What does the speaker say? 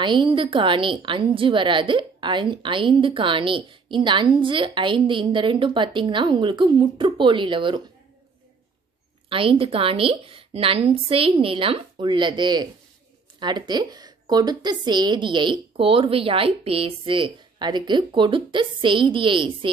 5 காணி, 5 வராது, 5 காணி. இந்த 5 5 இந்த ரெண்டும் பார்த்தீங்கன்னா உங்களுக்கு முற்றுப்போலியில் வரும். 5 காணி நன்செய் நிலம் உள்ளது. அடுத்து கொடுத்த செய்தியை கோர்வையாய் பேசு. அதுக்கு கொடுத்த செய்தியை,